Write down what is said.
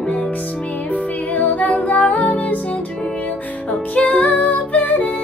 Makes me feel that love isn't real. Oh, Cupid.